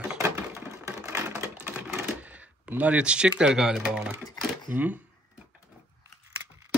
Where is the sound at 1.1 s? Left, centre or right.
Right.